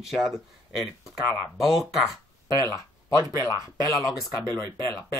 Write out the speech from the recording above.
Penteado. Ele, cala a boca, pela, pode pelar, pela logo esse cabelo aí, pela, pela.